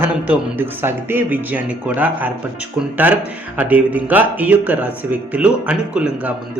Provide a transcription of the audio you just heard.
సహనంతో ముందుకు సాగితే విజయాన్ని కూడా ఏర్పరచుకుంటారు. అదేవిధంగా ఈ యొక్క రాశి వ్యక్తులు అనుకూలంగా ముందుకు